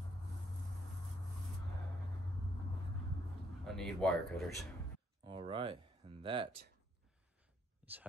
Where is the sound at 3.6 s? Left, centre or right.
Centre.